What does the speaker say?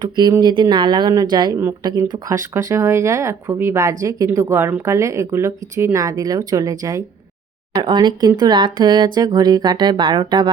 একটু ক্রিম যদি না লাগানো যায় মুখটা কিন্তু খসখসে হয়ে যায় আর খুবই বাজে, কিন্তু গরমকালে এগুলো কিছুই না দিলেও চলে যায়। আর অনেক কিন্তু রাত হয়ে গেছে, ঘড়ির কাঁটায় 12টা।